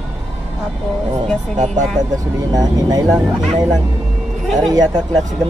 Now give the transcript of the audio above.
Tapos, gasolina. Tapak ka gasolina, hinay lang, hinay lang. Ariya ka clutch gamay.